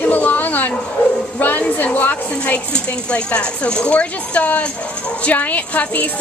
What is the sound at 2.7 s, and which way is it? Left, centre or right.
Speech, left.